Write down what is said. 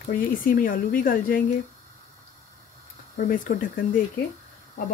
और ये इसी में आलू भी गल जाएंगे। और मैं इसको ढक्कन दे के अब।